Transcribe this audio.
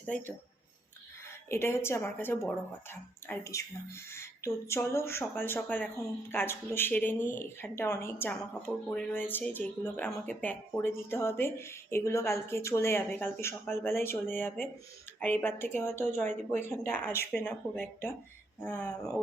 তাই তো? এটাই হচ্ছে আমার কাছে বড় কথা, আর কিছু না। তো চলো সকাল সকাল এখন কাজগুলো সেরে নিই। এখানটা অনেক জামা কাপড় পরে রয়েছে, যেগুলো আমাকে প্যাক করে দিতে হবে। এগুলো কালকে চলে যাবে, কালকে সকালবেলায় চলে যাবে। আর এবার থেকে হয়তো জয়দীপও এখানটা আসবে না খুব একটা। ও।